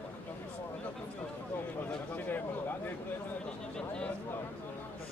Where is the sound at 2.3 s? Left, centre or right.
Left.